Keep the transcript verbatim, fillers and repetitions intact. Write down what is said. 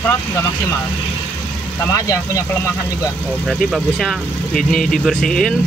Nggak maksimal. Sama aja punya kelemahan juga. Oh, berarti bagusnya ini dibersihin.